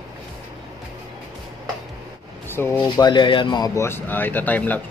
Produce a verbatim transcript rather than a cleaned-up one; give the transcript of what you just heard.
So bali ayan mga boss, uh, ita timelapse.